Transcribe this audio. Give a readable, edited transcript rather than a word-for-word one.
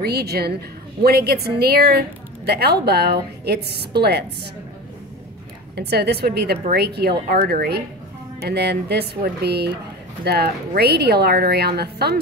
Region. When it gets near the elbow, it splits. And so this would be the brachial artery, and then this would be the radial artery on the thumb.